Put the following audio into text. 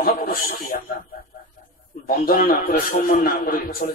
মহাপুরুষকে আমরা বন্দনা না করে, সম্মান না করে চলে।